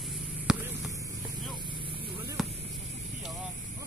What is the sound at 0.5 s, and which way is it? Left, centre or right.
Basketball bounce, centre.